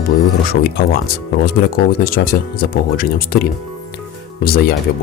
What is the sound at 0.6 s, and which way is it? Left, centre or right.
Speech, left.